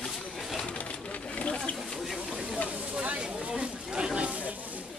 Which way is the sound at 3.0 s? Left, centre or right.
Right.